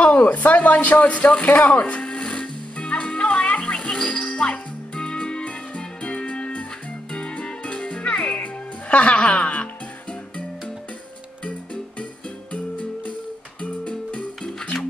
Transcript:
Sideline shots don't count! No, I actually hit you twice. Ha ha ha!